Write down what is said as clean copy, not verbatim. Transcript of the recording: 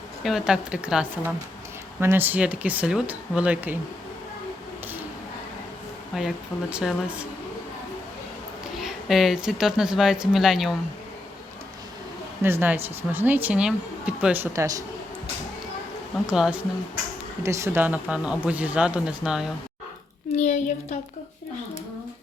І отак прикрасила. У мене ще є такий салют великий. А як вийшло. Цей торт називається Міленіум. Не знаю, чи смачний, чи ні. Підпишу теж. Ну, класно. Іде сюди, напевно, або зізаду, не знаю. Ні, я в тапках прийшла.